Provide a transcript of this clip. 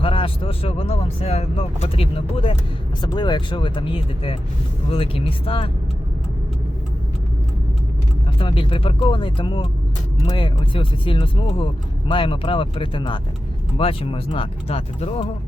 Гараж, то що воно вам все одно потрібно буде, особливо якщо ви там їздите в великі міста. Автомобіль припаркований, тому ми оцю суцільну смугу маємо право перетинати. Бачимо знак "Дати дорогу".